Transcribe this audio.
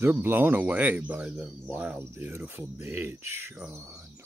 They're blown away by the wild, beautiful beach.